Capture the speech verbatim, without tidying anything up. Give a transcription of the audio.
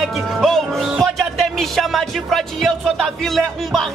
Ou pode até me chamar de Freud, eu sou da vila, é um barril.